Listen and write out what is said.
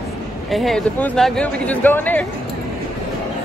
And hey, if the food's not good, we can just go in there.